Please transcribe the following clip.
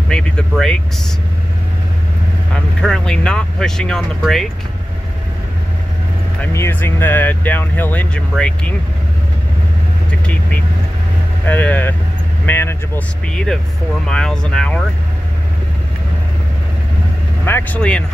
Maybe the brakes. I'm currently not pushing on the brake. I'm using the downhill engine braking to keep me at a manageable speed of 4 miles an hour. I'm actually in